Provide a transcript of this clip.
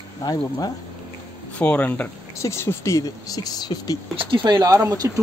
நாய் பொம்மை 400, 650. இது 650. 65ல ஆரம்பிச்சு.